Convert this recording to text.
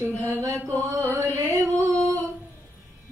ಶುಭವ ಕೋರೆವು.